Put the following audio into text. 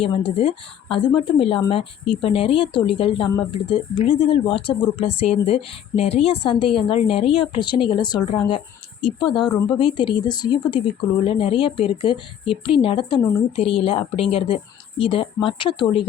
வந்தது. அது மட்டும் இல்லாமல் இப்போ நிறைய தோழிகள் நம்ம விழுதுகள் வாட்ஸ்அப் குரூப்பில் சேர்ந்து நிறைய சந்தேகங்கள், நிறைய பிரச்சனைகளை சொல்கிறாங்க. இப்போ தான் ரொம்பவே தெரியுது சுய உதவிக்குழுவில் நிறைய பேருக்கு எப்படி நடத்தணும்னு தெரியல அப்படிங்கிறது. இதை மற்ற தோழிகள்.